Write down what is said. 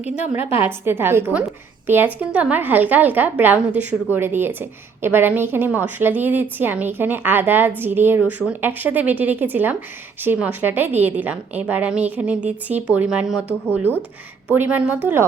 কিন্তু আমরা ভাজতে থাকবো। দেখুন, পেঁয়াজ কিন্তু আমার হালকা হালকা ব্রাউন হতে শুরু করে দিয়েছে। এবার আমি এখানে মশলা দিয়ে দিচ্ছি। আমি এখানে আদা, জিরে, রসুন একসাথে বেটে রেখেছিলাম, সেই মশলাটাই দিয়ে দিলাম। এবার আমি এখানে দিচ্ছি পরিমাণ মতো হলুদ, পরিমাণ মতো লবণ।